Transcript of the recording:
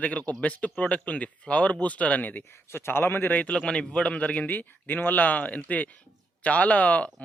దగ్గర ఒక best product ఉంది, ఫ్లవర్ బూస్టర్ అనేది. సో చాలామంది రైతులకు మనం ఇవ్వడం జరిగింది. దీనివల్ల ఎంతే చాలా.